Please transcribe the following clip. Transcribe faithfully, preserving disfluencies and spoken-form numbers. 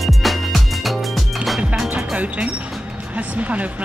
The batter coating has some kind of